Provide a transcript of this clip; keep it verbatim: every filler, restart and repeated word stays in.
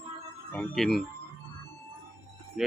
ของกิน